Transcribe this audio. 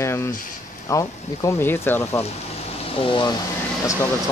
Ja, vi kommer hit i alla fall. Och jag ska väl ta